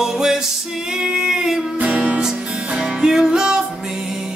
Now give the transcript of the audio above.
Always seems you love me.